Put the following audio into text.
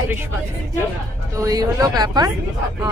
তো এই হলো ব্যাপার।